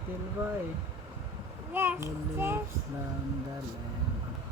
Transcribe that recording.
Little boy Yes, who lives on the land.